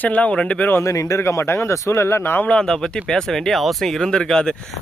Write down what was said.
அவங்க ரெண்டு பேரும் வந்து நின்று இருக்க மாட்டாங்க. அந்த சூழலில் நாமளும் அதை பற்றி பேச வேண்டிய அவசியம் இருந்திருக்காது.